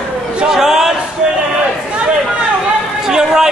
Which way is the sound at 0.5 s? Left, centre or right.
Centre.